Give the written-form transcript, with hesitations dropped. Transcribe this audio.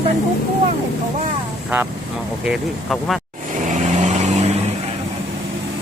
บรรทุกพ่วงเห็นเขาว่า ครับโอเคพี่ ขอบคุณมาก